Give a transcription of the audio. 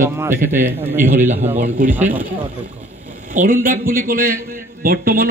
তেখেতে ইহলীলা সম্বৰণ কৰিছে। অৰুণ দাস বুলি ক'লে বৰ্তমান।